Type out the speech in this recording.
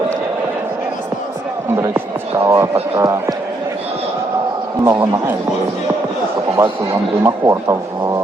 До речі, цікава така новина, яку я тільки що побачив, Андрій Махортов.